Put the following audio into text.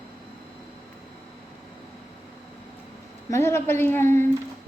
Masarap pa rin yung